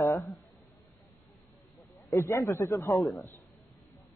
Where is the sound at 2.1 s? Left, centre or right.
Left.